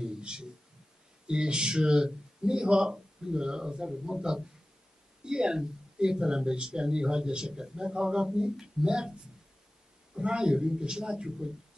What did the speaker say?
Mélység. És néha, az előbb mondtad, ilyen értelemben is kell néha egyeseket meghallgatni, mert rájövünk és látjuk, hogy